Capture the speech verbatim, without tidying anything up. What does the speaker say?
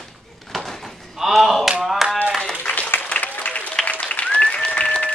All right.